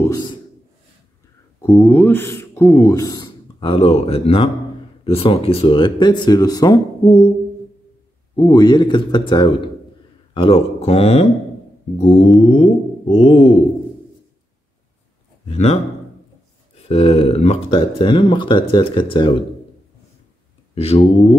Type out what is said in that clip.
Couscous. Alors عندنا le son qui se répète, c'est le son ou. Ou هي اللي كتبقى تعاود. Alors kangourou. هنا في المقطع الثاني والمقطع الثالث كتعاود.